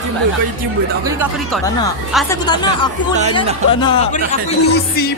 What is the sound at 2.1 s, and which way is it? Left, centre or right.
Speech, centre.